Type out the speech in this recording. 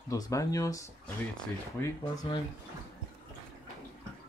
Dos baños, a WC így folyik, bazd meg.